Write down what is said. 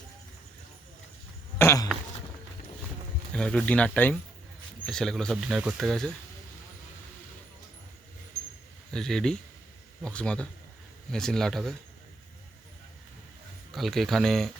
এখানে একটু dinner time, এই ছেলেগুলো সব ডিনার করতে গেছে। রেডি বক্স মাথা মেশিন লাটাবে। কালকে এখানে।